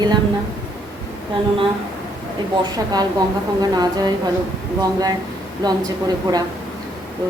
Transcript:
গেলাম না, কেননা এই বর্ষাকাল গঙ্গা ফঙ্গা না যাওয়াই ভালো, গঙ্গায় লঞ্চে করে ঘোরা। তো।